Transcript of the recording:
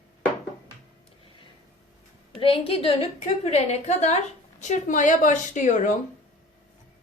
Rengi dönüp köpürene kadar çırpmaya başlıyorum.